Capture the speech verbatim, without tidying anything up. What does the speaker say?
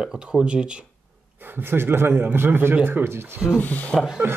Odchudzić. Coś dla Daniela, możemy się Wybie- odchudzić.